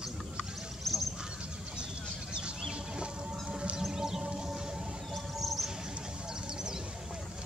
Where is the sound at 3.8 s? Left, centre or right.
Centre.